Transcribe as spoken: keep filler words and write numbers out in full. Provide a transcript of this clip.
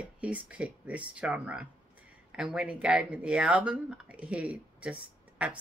He's picked this genre. And when he gave me the album, he just